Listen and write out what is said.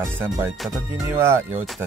合戦場行った時には、陽一た